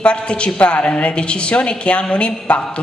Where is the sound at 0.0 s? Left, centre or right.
Left.